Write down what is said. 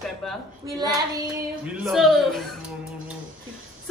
We love you. We love you.